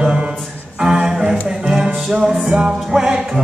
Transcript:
I write financial software.